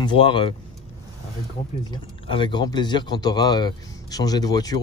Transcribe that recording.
Me voir Avec grand plaisir. Avec grand plaisir quand tu auras changé de voiture.